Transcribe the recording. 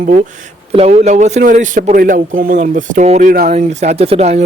ലവേഴ്സിന് വരെ ഇഷ്ടപ്പെടും ഈ ലവ് കോംബോ എന്ന് പറയുമ്പോൾ. Story ഇടാണെങ്കിൽ, status ഇടാണെങ്കിൽ.